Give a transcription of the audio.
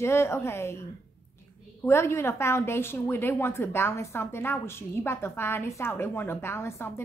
Okay. Whoever you're in a foundation with, they want to balance something out with you. You about to find this out. They want to balance something.